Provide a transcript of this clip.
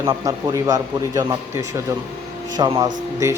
আপনার পরিবার, পরিজন, আত্মীয় স্বজন, সমাজ, দেশ।